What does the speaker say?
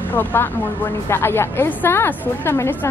Ropa muy bonita. Allá, esa azul también está